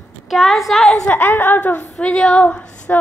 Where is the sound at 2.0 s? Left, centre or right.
Centre.